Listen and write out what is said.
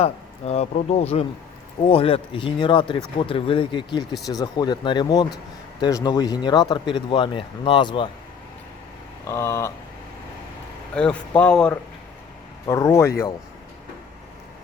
Продовжуємо огляд генераторів, котрі в великій кількості заходять на ремонт. Теж новий генератор перед вами. Назва F-Power Royal.